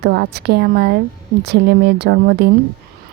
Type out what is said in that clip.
তো আজকে আমার ছেলে মেয়ের জন্মদিন।